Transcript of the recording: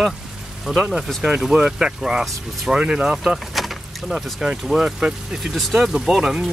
I don't know if it's going to work. That grass was thrown in after. I don't know if it's going to work, but if you disturb the bottom,